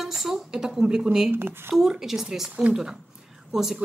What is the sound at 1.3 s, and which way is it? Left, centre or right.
Speech, right.